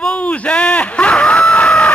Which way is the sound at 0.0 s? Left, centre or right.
Left.